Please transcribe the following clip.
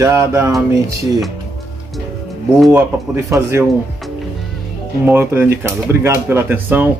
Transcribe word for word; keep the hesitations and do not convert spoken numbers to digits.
Uma mente boa para poder fazer um, um móvel para dentro de casa. Obrigado pela atenção.